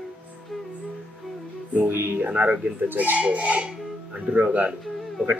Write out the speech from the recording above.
నువ్వు ఈ అనారోగ్యంతో చచ్చిపోవచ్చు, అంటురోగాలు. ఒక.